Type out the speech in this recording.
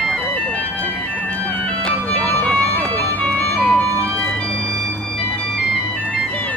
(no speech)